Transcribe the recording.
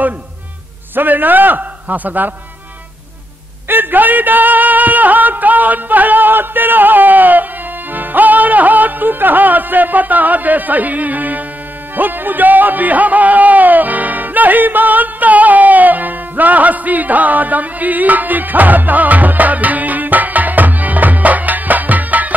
समझना। हाँ सरदार। इस घड़ी दे रहा कौन पहरा तेरा, और रहा तू कहाँ से बता दे सही। हुक्म जो भी हमारा नहीं मानता, राह सीधा दम की दिखाता तभी।